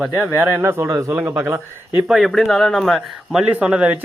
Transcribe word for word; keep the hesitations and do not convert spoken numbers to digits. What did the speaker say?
பார்த்தீங்கன்னா வேற என்ன சொல்றது சொல்லுங்க பார்க்கலாம். இப்போ எப்படி இருந்தாலும் நம்ம மல்லி சொன்னதை வச்சு.